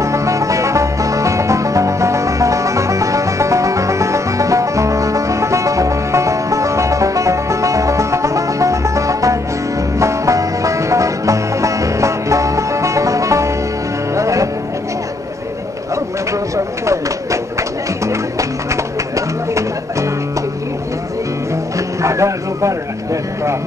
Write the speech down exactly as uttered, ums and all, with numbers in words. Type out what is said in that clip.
I don't remember us ever playing that. I done it a little better than I did the problem.